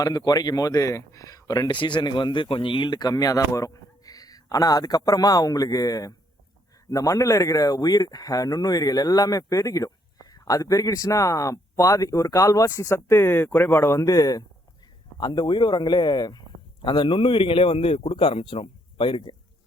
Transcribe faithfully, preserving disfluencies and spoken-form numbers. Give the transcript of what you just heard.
மருந்து குறைக்கும் போது ஒரு ரெண்டு சீசனுக்கு வந்து கொஞ்சம் ஈல்டு கம்மியாக தான் வரும். ஆனால் அதுக்கப்புறமா உங்களுக்கு இந்த மண்ணில் இருக்கிற உயிர் அஹ், நுண்ணுயிர்கள் எல்லாமே பெருகிடும். அது பெருகிடுச்சுன்னா பாதி ஒரு கால்வாசி சத்து குறைபாடை வந்து அந்த உயிர் உரங்களே, அந்த நுண்ணுயிர்களே வந்து கொடுக்க ஆரம்பிச்சிடும் பயிருக்கு.